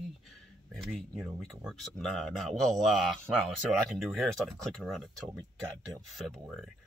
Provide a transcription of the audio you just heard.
Maybe, you know, we could work something. Nah. Well, let's see what I can do here. I started clicking around. It told me goddamn February.